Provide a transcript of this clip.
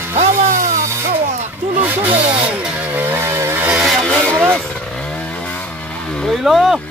Hawak, hawak, tulong, tulong. Okay, mga boss. Builo.